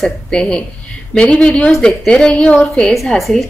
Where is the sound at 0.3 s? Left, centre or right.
Centre.